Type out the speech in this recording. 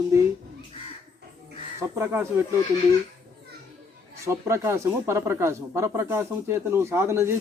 స్వప్రకాశం ఎట్లవుతుంది? స్వప్రకాశము పరప్రకాశము. పరప్రకాశం చేత నువ్వు సాధన చేసి.